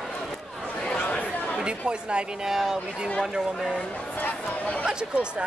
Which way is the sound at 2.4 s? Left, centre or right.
Centre.